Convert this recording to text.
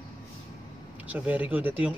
So very good. Ito yung